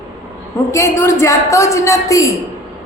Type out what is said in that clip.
હું ક્યાંય દૂર જાતો જ નથી.